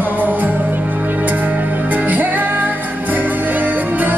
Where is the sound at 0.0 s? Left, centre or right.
Right.